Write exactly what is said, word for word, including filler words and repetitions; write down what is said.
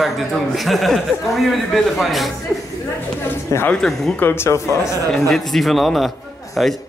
Ga ik dit doen? Kom hier met die billen van je. Je houdt haar broek ook zo vast. En dit is die van Anna. Hij is